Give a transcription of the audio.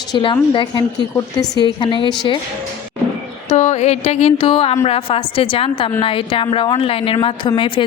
ছিলাম, দেখেন কি করতেছি এখানে এসে। তো এটা কিন্তু আমরা ফার্স্টে জানতাম না, এটা আমরা অনলাইনের মাধ্যমে।